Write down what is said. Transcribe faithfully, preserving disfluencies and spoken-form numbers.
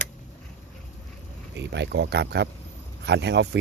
ตีไปกอกลับครับ คันแห่งออฟฟิศ